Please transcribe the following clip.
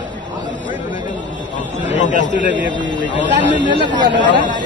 Sir, మీరు.